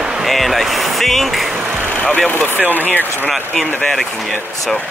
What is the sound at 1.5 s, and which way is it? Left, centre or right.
Vehicle, right.